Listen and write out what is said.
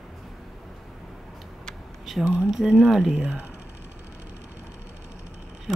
小红在那里啊。小。